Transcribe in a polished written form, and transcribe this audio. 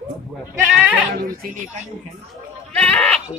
Lun sini kan.